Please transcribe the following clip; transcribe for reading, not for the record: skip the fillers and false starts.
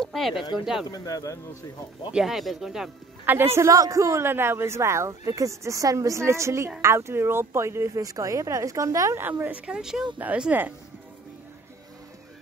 Yeah, but it's going down. Put them in there then, they'll see hot box. Yeah. Yeah, but it's going down. And it's a lot cooler now as well, because the sun was literally out and we were all boiling when we first got here, but now it's gone down and it's kind of chilled now, isn't it?